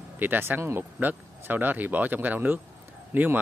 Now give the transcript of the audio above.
Thì ta sắn một cục đất, sau đó thì bỏ trong cái thau nước. Nếu mà